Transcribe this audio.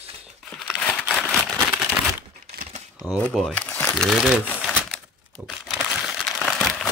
Oh boy, here it is. Oh.